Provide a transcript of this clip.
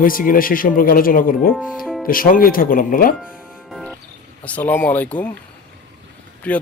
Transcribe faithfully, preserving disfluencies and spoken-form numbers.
হয়েছে কিনা সেই সম্পর্কে আলোচনা করব। তো সঙ্গেই থাকুন আপনারা। আসসালামু আলাইকুম। প্রিয়।